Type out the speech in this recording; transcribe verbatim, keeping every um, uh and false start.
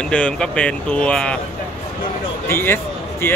อนเดิมก็เป็นตัว ที เอส